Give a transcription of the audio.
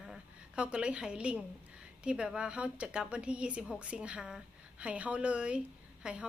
เขาก็เลยให้ลิงก์ที่แบบว่าเฮาจะกลับวันที่ 26 สิงหาให้เฮาเลย ให้เฮา